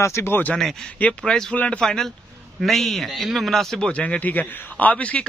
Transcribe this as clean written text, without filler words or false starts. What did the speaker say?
मुनासिब हो जाने। ये price full and final नहीं है, इनमें मुनासिब हो जाएंगे, ठीक है। आप इसकी।